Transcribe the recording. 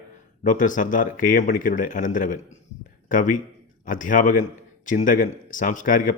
Doctor Sardar KM പണിക്കരുടെ അനന്തരവൻ, കവി, അധ്യാപകൻ, ചിന്തകൻ, സാംസ്കാരിക.